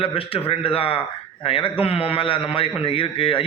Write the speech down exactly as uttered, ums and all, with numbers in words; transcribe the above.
Best friend தான், எனக்கும் உன் மேலே அந்த மாதிரி கொஞ்சம் இருக்குது.